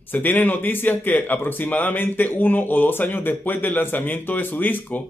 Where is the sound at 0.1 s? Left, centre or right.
Left.